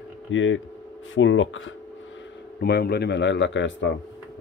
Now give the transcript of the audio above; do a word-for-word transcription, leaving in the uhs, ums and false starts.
E full lock. Nu mai umblă nimeni la el dacă ai asta.